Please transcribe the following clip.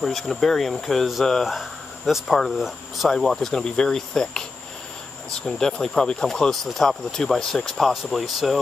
We're just going to bury them because this part of the sidewalk is going to be very thick. It's going to definitely probably come close to the top of the 2x6 possibly. So.